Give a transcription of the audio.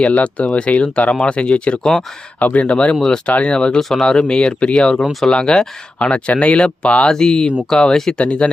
எல்லா செயலும் தரமான செஞ்சு வச்சுருக்கோம் அப்படின்ற மாதிரி முதல்வர் ஸ்டாலின் அவர்கள் சொன்னார். மேயர் பிரியா அவர்களும் சொன்னாங்க. ஆனால் சென்னையில் பாதி முக்கால்வாசி தண்ணி தான்.